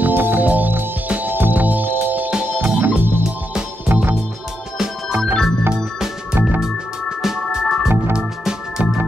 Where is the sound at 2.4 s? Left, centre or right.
Right.